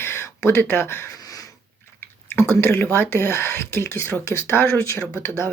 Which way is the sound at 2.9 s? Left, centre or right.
Left.